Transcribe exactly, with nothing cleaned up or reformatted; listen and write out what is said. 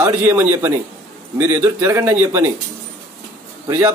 దాడి చేయమని చెప్పని, మీరు ఎదురు తిరగండి అని చెప్పని ప్రజా.